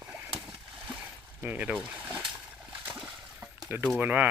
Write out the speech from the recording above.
นี่ดู เดี๋ยวดูกันว่า